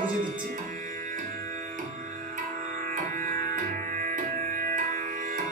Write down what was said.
বুঝিয়ে দিচ্ছি।